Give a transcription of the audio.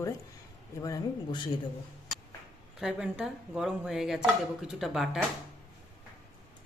করে এবার আমি বসিয়ে দেবো। ফ্রাই প্যানটা গরম হয়ে গেছে, দেবো কিছুটা বাটার।